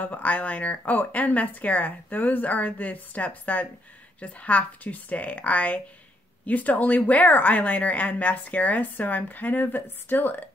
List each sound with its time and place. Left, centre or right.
0.0 s speech: left